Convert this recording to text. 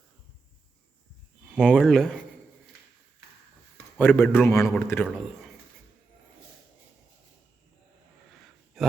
മുകളിൽ ഒരു ബെഡ്റൂമാണ് കൊടുത്തിട്ടുള്ളത്.